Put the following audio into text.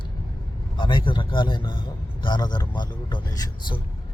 అనేక రకాలైన దాన ధర్మాలు, డొనేషన్స్.